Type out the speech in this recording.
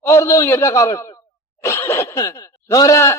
Olduğun yerde kalırsın. Sonra.